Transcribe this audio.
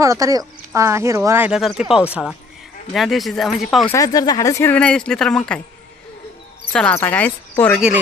थोडं तरी हिरवं राहिलं तर ते पावसाळा. ज्या दिवशी म्हणजे पावसाळ्यात जर झाडच हिरवी नाही दिसली तर मग काय. चला आता गाईस, पोरं गेले.